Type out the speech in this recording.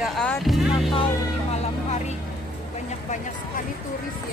Keadaan Makau di malam hari, banyak-banyak sekali turis ya.